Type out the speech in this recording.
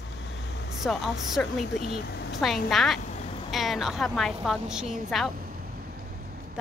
So I'll certainly be playing that, and I'll have my fog machines out.